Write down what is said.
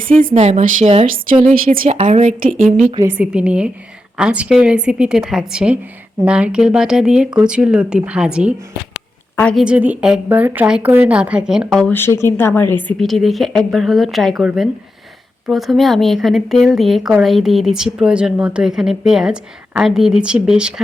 This is Naima shares, চলে এসেছে আরও একটি ইউনিক রেসিপি নিয়ে। আজকের রেসিপিতে থাকছে নারকেল বাটা দিয়ে কচুর লতি ভাজি। আগে যদি একবার ট্রাই করে না থাকেন, অবশ্যই কিন্তু আমার রেসিপিটি দেখে একবার হলেও ট্রাই করবেন। প্রথমে আমি এখানে তেল দিয়ে কড়াই দিয়ে দিচ্ছি প্রয়োজন মতো এখানে পেঁয়াজ, আর দিয়ে দিচ্ছি বেশ।